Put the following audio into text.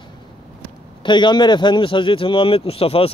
Peygamber Efendimiz Hazreti Muhammed Mustafa.